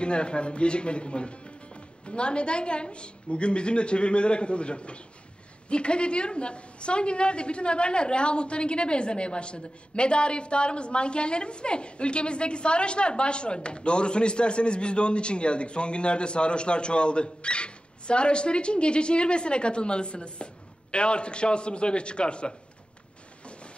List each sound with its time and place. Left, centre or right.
0.0 s a woman's voice: left
23.4 s train: left